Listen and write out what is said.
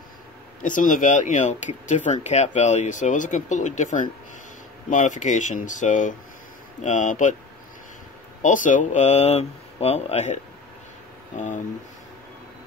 And some of the different cap values. So it was a completely different modification. So, but also, well, I had.